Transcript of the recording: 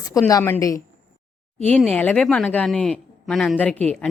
తెలుసుకుందామండి. ఈ నేలవేము అనగానే మనందరికీ.